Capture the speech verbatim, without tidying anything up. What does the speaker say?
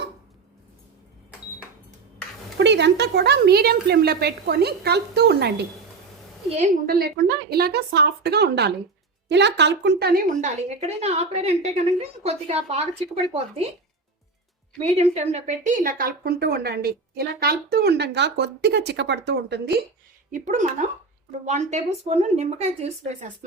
ఇప్పుడు ఇదంతా కూడా మీడియం ఫ్లేమ్లో పెట్టుకొని కలుపుతూ ఉండండి. ఏం ఉండలేకుండా ఇలాగ సాఫ్ట్గా ఉండాలి. ఇలా కలుపుకుంటానే ఉండాలి. ఎక్కడైనా ఆపారంటే కనుక కొద్దిగా బాగా చిక్కబడిపోద్ది. మీడియం ఫ్లేమ్లో పెట్టి ఇలా కలుపుకుంటూ ఉండండి. ఇలా కలుపుతూ ఉండగా కొద్దిగా చిక్కపడుతూ ఉంటుంది. ఇప్పుడు మనం ఇప్పుడు one table spoon నిమ్మకాయ జ్యూస్ వేసేస్తున్నాం.